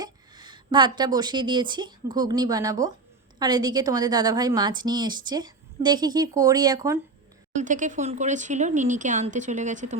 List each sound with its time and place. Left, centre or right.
0.0 s a woman's voice: centre
7.5 s speech: right